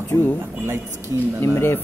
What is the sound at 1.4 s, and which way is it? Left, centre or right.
Speech, left.